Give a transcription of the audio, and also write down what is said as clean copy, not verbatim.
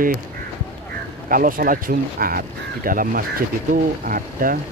Kalau sholat Jumat di dalam masjid itu ada.